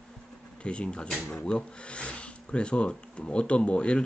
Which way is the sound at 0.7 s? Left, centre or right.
Centre.